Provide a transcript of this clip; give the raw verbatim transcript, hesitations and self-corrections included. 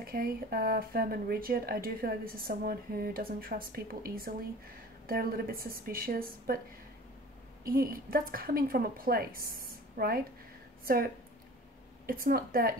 Okay, uh, firm and rigid. I do feel like this is someone who doesn't trust people easily. They're a little bit suspicious, but you, that's coming from a place, right? So it's not that